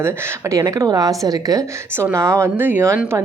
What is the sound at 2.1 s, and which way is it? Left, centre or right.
Speech, right.